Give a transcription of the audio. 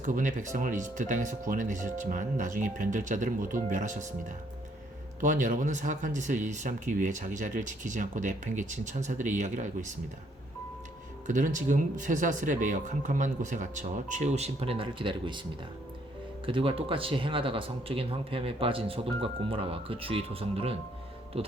그분의 백성을 이집트 땅에서 구원해 내셨지만 나중에 변절자들을 모두 멸하셨습니다. 또한 여러분은 사악한 짓을 일삼기 위해 자기 자리를 지키지 않고 내팽개친 천사들의 이야기를 알고 있습니다. 그들은 지금 쇠사슬에 매여 캄캄한 곳에 갇혀 최후 심판의 날을 기다리고 있습니다. 그들과 똑같이 행하다가 성적인 황폐함에 빠진 소돔과 고모라와 그 주위 도성들은 또